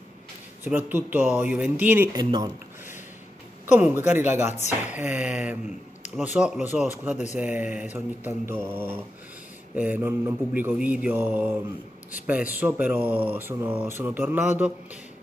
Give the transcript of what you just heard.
Soprattutto juventini e non. Comunque, cari ragazzi, lo so, scusate se ogni tanto non pubblico video spesso, però sono tornato.